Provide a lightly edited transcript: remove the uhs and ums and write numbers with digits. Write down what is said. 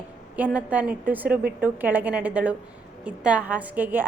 ಎನ್ನುತ್ತಾ ನಿಟ್ಟುಸಿರು ಬಿಟ್ಟು ಕೆಳಗೆ ನಡೆದಳು. ಇತ್ತ ಹಾಸಿಗೆಗೆ.